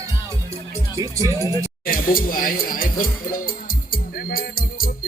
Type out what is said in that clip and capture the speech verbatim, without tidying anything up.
แม่บุงไหวหลายคนโลก